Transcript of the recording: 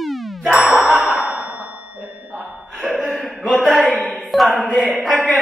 5対3で拓也。